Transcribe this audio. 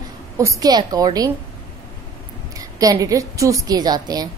उसके according candidate choose किए जाते हैं।